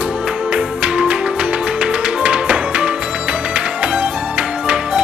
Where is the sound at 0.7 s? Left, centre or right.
Right.